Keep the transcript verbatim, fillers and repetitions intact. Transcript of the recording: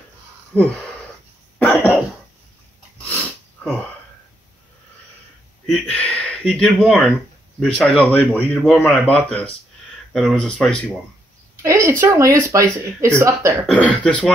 Oh. He, he did warn, besides on the label, he did warn when I bought this that it was a spicy one. It, it certainly is spicy. It's up there. This one.